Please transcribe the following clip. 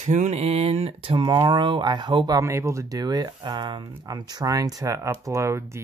Tune in tomorrow. I hope I'm able to do it. I'm trying to upload the